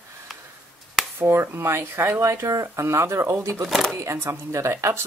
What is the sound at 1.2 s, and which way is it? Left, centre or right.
Speech, right.